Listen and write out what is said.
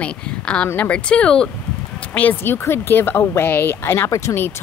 Number two is you could give away an opportunity to